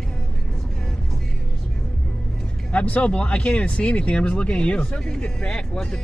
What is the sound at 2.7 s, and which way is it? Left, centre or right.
Speech, left.